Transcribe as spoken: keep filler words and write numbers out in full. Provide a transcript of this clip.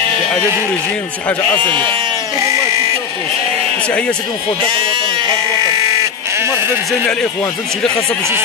شي حاجة d'origine وشي حاجة أصلية. والله الخوت، وتحياتي لكم خوت داخل الوطن وخارج الوطن، ومرحبا بجميع الاخوان، فهمتي؟ اللي خاصة شي.